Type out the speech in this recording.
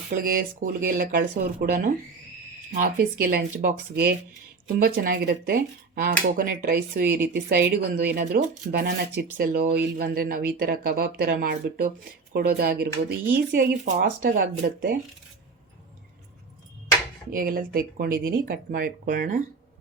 ಮಕ್ಕಳಿಗೆ ಸ್ಕೂಲ್ಗೆ ಎಲ್ಲ ಕಳಿಸೋರು ಕೂಡ ಆಫೀಸ್ಗೆ ಲಂಚ್ ಬಾಕ್ಸ್ಗೆ ತುಂಬ ಚೆನ್ನಾಗಿರುತ್ತೆ. ಕೋಕೋನಟ್ ರೈಸು ಈ ರೀತಿ ಸೈಡಿಗೊಂದು ಏನಾದರೂ ಬನಾನಾ ಚಿಪ್ಸಲ್ಲೋ ಇಲ್ವಂದರೆ ನಾವು ಈ ಥರ ಕಬಾಬ್ ಥರ ಮಾಡಿಬಿಟ್ಟು ಕೊಡೋದಾಗಿರ್ಬೋದು. ಈಸಿಯಾಗಿ ಫಾಸ್ಟಾಗಿ ಆಗಿಬಿಡುತ್ತೆ. ಈಗೆಲ್ಲ ತೆಕ್ಕೊಂಡಿದ್ದೀನಿ, ಕಟ್ ಮಾಡಿ ಇಟ್ಕೊಳ್ಳೋಣ.